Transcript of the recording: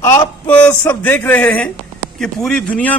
आप सब देख रहे हैं कि पूरी दुनिया।